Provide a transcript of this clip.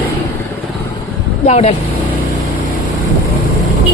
જાઓ ડેલ.